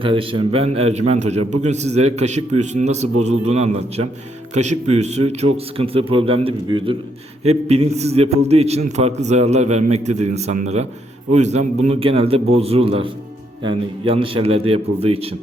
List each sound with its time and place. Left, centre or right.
0.0 s a man's voice: right